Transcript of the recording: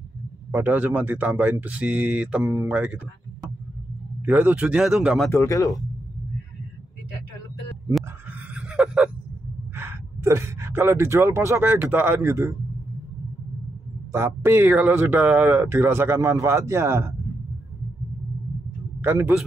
Padahal cuma ditambahin besi hitam kayak gitu. Dia itu wujudnya itu nggak madol ke lo. Tidak dolable. Jadi kalau dijual mosok kayak jutaan gitu. Tapi kalau sudah dirasakan manfaatnya, kan Ibu.